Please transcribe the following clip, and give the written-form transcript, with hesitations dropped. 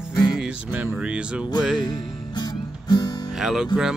These memories away. Hello, Grandma.